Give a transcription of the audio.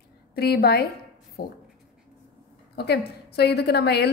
3 by 4. Okay, so இதுக்கு நம்ம.